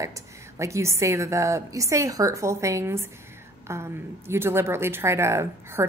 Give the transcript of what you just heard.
Like you say hurtful things. You deliberately try to hurt.